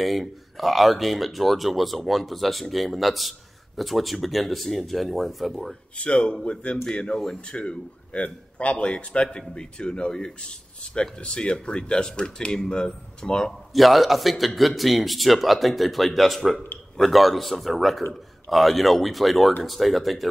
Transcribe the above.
Game. Our game at Georgia was a one-possession game, and that's what you begin to see in January and February. So with them being 0-2 and probably expecting to be 2-0, you expect to see a pretty desperate team tomorrow? Yeah, I think the good teams, Chip, I think they play desperate regardless of their record. We played Oregon State. I think they